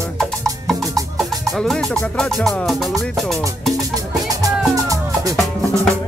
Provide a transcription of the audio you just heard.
Saludito, Catracha, saludito.